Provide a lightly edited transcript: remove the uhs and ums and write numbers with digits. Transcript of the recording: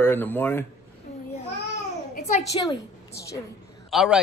In the morning. Oh, yeah. It's like chili. It's chili. All right.